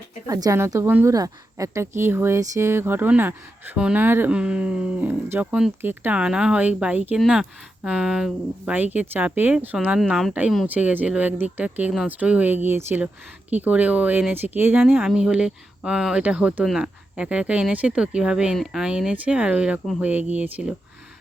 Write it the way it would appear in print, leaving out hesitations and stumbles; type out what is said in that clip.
আর জানো তো বন্ধুরা, একটা কি হয়েছে ঘটনা, সোনার যখন কেকটা আনা হয় বাইকের না, বাইকের চাপে সোনার নামটাই মুছে গেছিলো, একদিকটা কেক নষ্টই হয়ে গিয়েছিলো। কি করে ও এনেছে কে জানে, আমি হলে এটা হতো না, একা একা এনেছে তো কীভাবে এনেছে, আর ওই রকম হয়ে গিয়েছিলো।